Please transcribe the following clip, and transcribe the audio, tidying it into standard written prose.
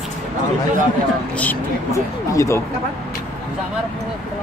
Iya to.